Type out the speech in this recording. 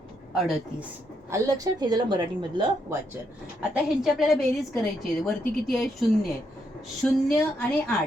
38. आलं लक्षात? हे झालं मराठीमधलं वाचन. आता ह्यांची आपल्याला बेरीज करायची आहे. वरती किती आहे? 0 आहे. 0 आणि 8.